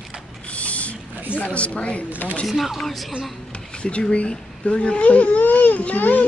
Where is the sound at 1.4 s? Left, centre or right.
Left.